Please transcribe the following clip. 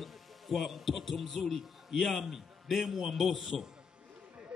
Kwa mtoto mzuri Yami demu wa Mbosso.